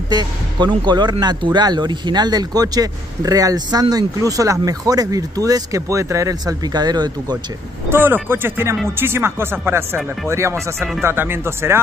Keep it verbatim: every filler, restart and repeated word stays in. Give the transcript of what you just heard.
Con un color natural, original del coche, realzando incluso las mejores virtudes que puede traer el salpicadero de tu coche. Todos los coches tienen muchísimas cosas para hacerles. Podríamos hacerle un tratamiento cerámico,